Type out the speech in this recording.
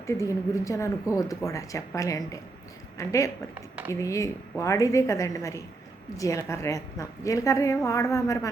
దీని గురించి అని అనుకోవద్దు కూడా చెప్పాలి అంటే. అంటే ఇది వాడేదే కదండి మరి. జీలకర్ర వేస్తున్నాం. జీలకర్ర ఏం వాడమా మరి?